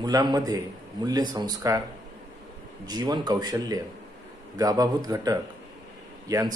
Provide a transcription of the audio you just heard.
मुलांमध्ये मूल्यसंस्कार, जीवन कौशल्य, गाभाभूत घटक यांचं.